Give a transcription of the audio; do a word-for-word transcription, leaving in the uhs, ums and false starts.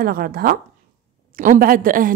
على غرضها. ومن بعد.